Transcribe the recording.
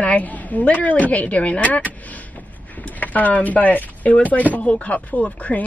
I literally hate doing that. But it was like a whole cup full of cream.